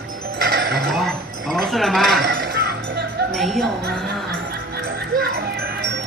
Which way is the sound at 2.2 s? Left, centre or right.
Right.